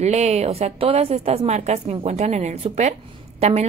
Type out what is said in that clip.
O sea, todas estas marcas que encuentran en el súper también.